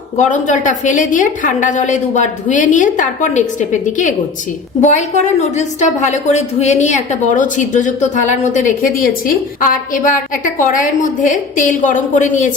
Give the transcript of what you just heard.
গরম জলটা ফেলে দিয়ে ঠান্ডা জলে দুবার ধুয়ে নিয়ে তারপর নেক্সট স্টেপের দিকে এগোচ্ছি। বয়েল করা নুডলসটা ভালো করে ধুয়ে নিয়ে একটা বড় ছিদ্রযুক্ত থালার মধ্যে রেখে দিয়েছি। আর এবার একটা কড়াইয়ের মধ্যে তেল গরম করে নিয়েছি।